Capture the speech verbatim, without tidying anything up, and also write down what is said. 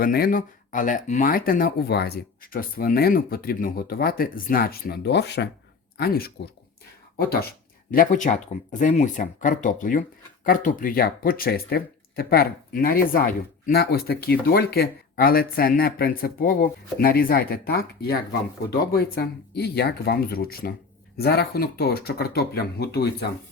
Свинину, але майте на увазі, що свинину потрібно готувати значно довше, аніж курку. Отож, для початку займуся картоплею. Картоплю я почистив, тепер нарізаю на ось такі дольки, але це не принципово. Нарізайте так, як вам подобається і як вам зручно. За рахунок того, що картопля готується